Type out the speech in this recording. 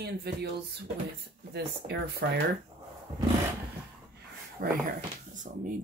Videos with this air fryer right here. So let me